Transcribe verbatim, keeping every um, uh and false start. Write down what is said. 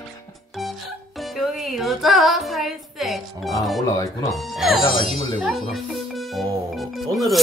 여기 여자 살색. 아, 올라가 있구나. 여자가 힘을 내고 있구나. 어, 오늘은.